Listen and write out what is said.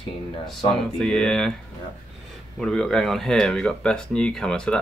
Song of the Year. Yeah. What have we got going on here? We've got Best Newcomer, so that